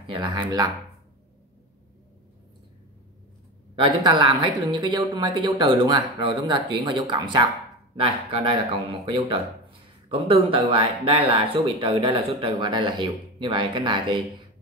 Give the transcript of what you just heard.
Vậy là 25. Rồi chúng ta làm hết luôn những cái dấu, mấy cái dấu trừ luôn ha. Rồi chúng ta chuyển qua dấu cộng sau. Đây, coi đây là còn một cái dấu trừ. Cũng tương tự vậy, đây là số bị trừ, đây là số trừ và đây là hiệu. Như vậy cái này thì